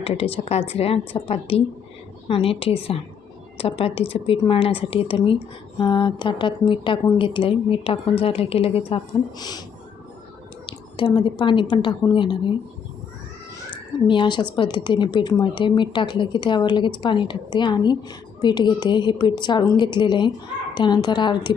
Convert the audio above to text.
बटाट्याच्या काचऱ्या, चपाती आणि ठेचा. चपातीचं पीठ मळण्यासाठी इथं मी ताटात मीठ टाकून घेतलं आहे. मीठ टाकून झालं की लगेच आपण त्यामध्ये पाणी पण टाकून घेणार आहे. मी अशाच पद्धतीने पीठ मळते. मीठ टाकलं की त्यावर लगेच पाणी टाकते आणि पीठ घेते. हे पीठ चाळून घेतलेलं आहे. त्यानंतर अर्धी.